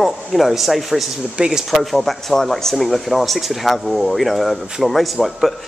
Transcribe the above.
You know, say for instance with the biggest profile back tyre like something like an R6 would have, or, you know, a full-on racer bike, but